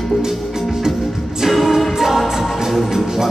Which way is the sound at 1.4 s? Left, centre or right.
Centre.